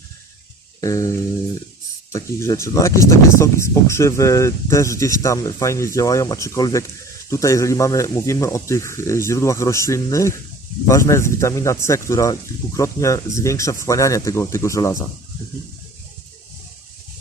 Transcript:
Z takich rzeczy. No jakieś takie soki z pokrzywy też gdzieś tam fajnie działają, aczkolwiek tutaj jeżeli mówimy o tych źródłach roślinnych, ważna jest witamina C, która kilkukrotnie zwiększa wchłanianie tego żelaza.